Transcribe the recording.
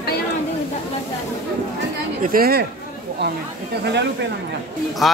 इतने हैं? इतने से ले लो पहले।